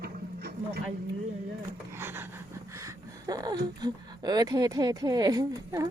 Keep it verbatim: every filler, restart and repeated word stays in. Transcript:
หมวกอะไรเลย เออเท่เท่เท่